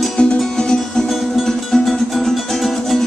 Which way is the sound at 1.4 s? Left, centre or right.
Centre.